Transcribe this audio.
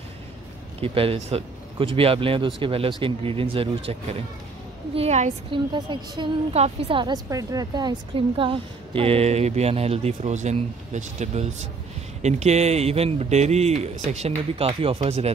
कि पहले कुछ भी आप लें तो उसके पहले उसके इंग्रेडिएंट्स ज़रूर चेक करें। ये आइसक्रीम का सेक्शन काफ़ी सारा स्प्रेड रहता है आइसक्रीम का। ये भी unhealthy frozen vegetables, इनके even dairy section में भी काफ़ी ऑफर्स रहते।